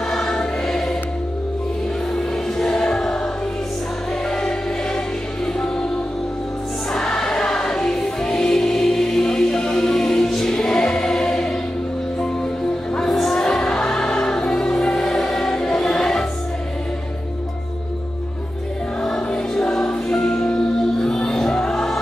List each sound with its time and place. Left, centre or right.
0.1 s choir: centre
2.1 s music: centre
4.3 s music: centre
6.9 s music: centre
12.9 s music: centre
14.7 s choir: centre
19.0 s music: centre